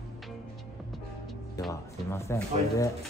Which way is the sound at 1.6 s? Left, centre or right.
Centre.